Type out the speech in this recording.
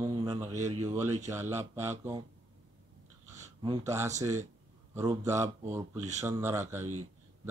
مونږ نن غیر یو، ولې چې الله پاک مونږ ته هسې رعب داب او پوزیشن نه راکوي.